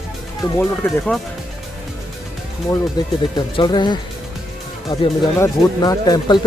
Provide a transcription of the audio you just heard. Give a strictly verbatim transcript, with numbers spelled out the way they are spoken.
तो mall road के देखो आप, मॉल रोड देखते देखते हम चल रहे हैं। अभी हमें जाना है भूतनाथ टेम्पल पे।